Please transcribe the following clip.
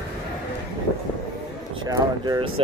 Challenger.